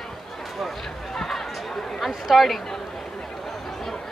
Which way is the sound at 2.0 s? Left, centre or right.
Centre.